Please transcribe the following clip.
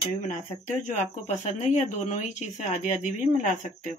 भी बना सकते हो, जो आपको पसंद है, या दोनों ही चीज़ें आधी आधी भी मिला सकते हो।